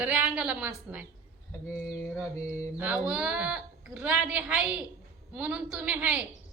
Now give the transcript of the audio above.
तरी अंगाला मांस नाही. अगे राधे. अव राधे हाय म्हणून तुम्ही हाय.